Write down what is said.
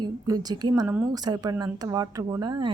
గుజ్జుకి మనము సరిపడినంత వాటర్ కూడా.